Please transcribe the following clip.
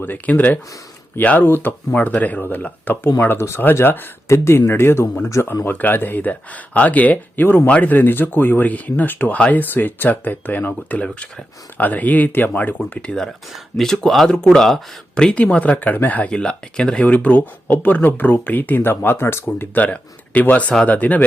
ಯಾಕೆಂದ್ರೆ ಯಾರು ತಪ್ಪು ಮಾಡದರೆ ಇರೋದಲ್ಲ, ತಪ್ಪು ಮಾಡೋದು ಸಹಜ, ತಿದ್ದಿ ನಡೆಯೋದು ಮನುಜ ಅನ್ನುವ ಗಾದೆ ಇದೆ. ಹಾಗೆ ಇವರು ಮಾಡಿದರೆ ನಿಜಕ್ಕೂ ಇವರಿಗೆ ಇನ್ನಷ್ಟು ಆಯಸ್ಸು ಹೆಚ್ಚಾಗ್ತಾ ಇತ್ತು ಏನೋ ಗೊತ್ತಿಲ್ಲ ವೀಕ್ಷಕರೇ. ಆದರೆ ಈ ರೀತಿಯ ಮಾಡಿಕೊಂಡು ಬಿಟ್ಟಿದ್ದಾರೆ ನಿಜಕ್ಕೂ. ಆದರೂ ಕೂಡ ಪ್ರೀತಿ ಮಾತ್ರ ಕಡಿಮೆ ಆಗಿಲ್ಲ. ಯಾಕೆಂದ್ರೆ ಇವರಿಬ್ಬರು ಒಬ್ಬರನ್ನೊಬ್ಬರು ಪ್ರೀತಿಯಿಂದ ಮಾತನಾಡಿಸ್ಕೊಂಡಿದ್ದಾರೆ. ಡಿವೋರ್ಸ್ ಆದ ದಿನವೇ.